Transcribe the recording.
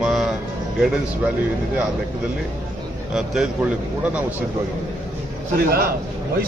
Guidance value ಏನಿದೆ, ಆ ಲೆಕ್ಕದಲ್ಲಿ ತೆಗೆದುಕೊಳ್ಳಿಕ್ಕೂ ಕೂಡ ನಾವು ಸಿದ್ಧವಾಗಿದ್ದೀವಿ. ಸರ್, ಈಗ.